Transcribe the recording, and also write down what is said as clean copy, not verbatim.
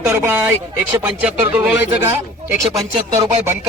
रुपये, 175 रुपये बोलायचं का? 175 रुपये बंद.